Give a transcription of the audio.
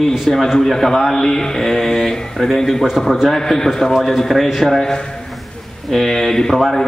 Insieme a Giulia Cavalli, credendo in questo progetto, in questa voglia di crescere e di provare.